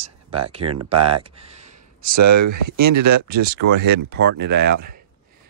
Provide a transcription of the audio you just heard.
Back here in the back. So ended up just going ahead and parting it out.